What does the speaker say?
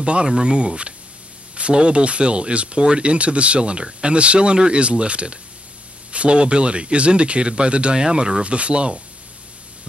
Bottom removed. Flowable fill is poured into the cylinder and the cylinder is lifted. Flowability is indicated by the diameter of the flow.